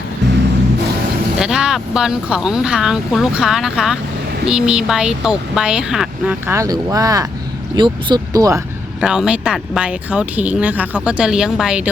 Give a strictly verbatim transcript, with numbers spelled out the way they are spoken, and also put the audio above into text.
แต่ถ้าบอนของทางคุณลูกค้านะคะ นี่มีใบตกใบหักนะคะ หรือว่ายุบสุดตัว เราไม่ตัดใบเขาทิ้งนะคะ เขาก็จะเลี้ยงใบ